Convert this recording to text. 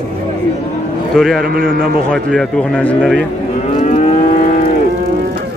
4,5 milliondan baho aytilyapti bu xunajinlarga.